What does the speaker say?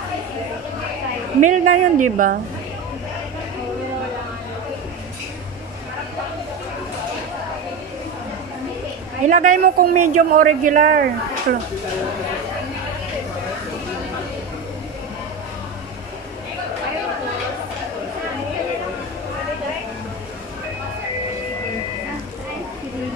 Meal na yun, di ba? Ilagay mo kung medium o regular.